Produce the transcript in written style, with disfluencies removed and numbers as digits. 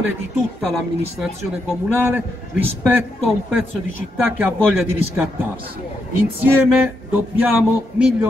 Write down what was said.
Di tutta l'amministrazione comunale rispetto a un pezzo di città che ha voglia di riscattarsi. Insieme dobbiamo migliorare.